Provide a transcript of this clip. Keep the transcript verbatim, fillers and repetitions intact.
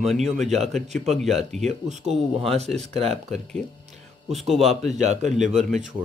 धमनियों में जाकर चिपक जाती है, उसको वो वहाँ से स्क्रैप करके उसको वापस जाकर लिवर में छोड़।